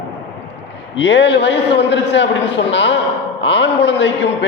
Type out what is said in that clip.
7 வயசு வந்துருச்சு அப்படின்னு சொன்னா ஆண் குழந்தைக்கும்.